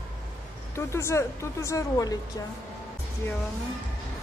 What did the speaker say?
Тут уже ролики сделаны.